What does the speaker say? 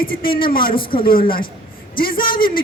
Tehditlerine maruz kalıyorlar. Cezaevi.